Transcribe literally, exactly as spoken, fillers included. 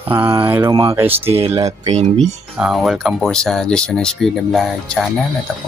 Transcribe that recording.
Uh, hello mga ka-S T L at P N B. Uh, welcome po sa Jason S P The Vlog Channel. Ito po.